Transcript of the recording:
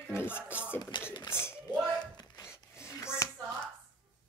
And he's super cute. What? Did you bring socks?